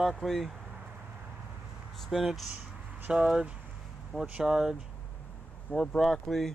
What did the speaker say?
Broccoli, spinach, chard, more chard, more broccoli.